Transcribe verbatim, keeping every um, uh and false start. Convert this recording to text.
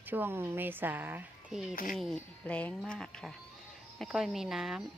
ช่วงเมษาที่นี่แล้งมากค่ะ ไม่ค่อยมีน้ำ